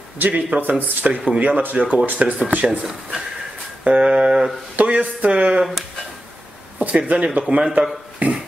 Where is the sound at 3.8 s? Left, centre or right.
Right.